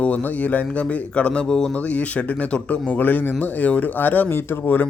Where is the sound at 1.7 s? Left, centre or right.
Left.